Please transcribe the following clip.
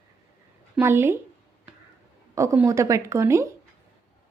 మళ్ళీ ఒక మూత పెట్టుకొని.